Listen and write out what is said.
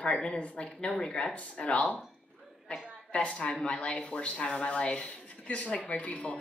Apartment is like no regrets at all. Like best time of my life, worst time of my life. This is like my people.